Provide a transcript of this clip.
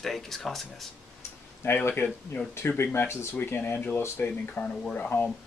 Is costing us. Now you look at two big matches this weekend, Angelo State and Incarnate Word at home.